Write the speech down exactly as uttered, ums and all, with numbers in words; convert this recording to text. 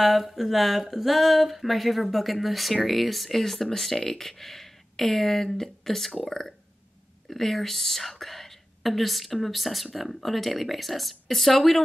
Love, love, love. My favorite book in the series is The Mistake and The Score. They are so good. I'm just, I'm obsessed with them on a daily basis. So We Don't